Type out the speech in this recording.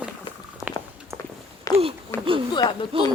언니 몇 도야? 몇 도?